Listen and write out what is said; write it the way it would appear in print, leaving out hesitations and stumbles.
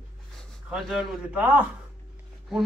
Cradle au départ.